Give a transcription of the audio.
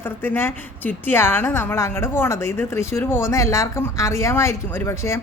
ക്ഷേത്രത്തിനെ ചുറ്റിയാണ് നമ്മൾ അങ്ങോട്ട് പോണത്. ഇത് തൃശ്ശൂർ പോകുന്ന എല്ലാവർക്കും അറിയാമായിരിക്കും. ഒരു പക്ഷേ.